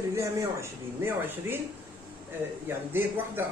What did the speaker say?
ليها 120 120، يعني ديت واحدة.